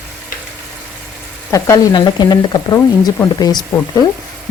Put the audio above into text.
தக்காளி நல்லா கிண்டினதுக்கப்புறம் இஞ்சி பூண்டு பேஸ்ட் போட்டு.